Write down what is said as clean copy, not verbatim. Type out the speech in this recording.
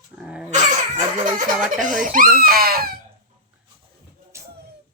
আর আজ ওই খাবারটা হয়েছিল।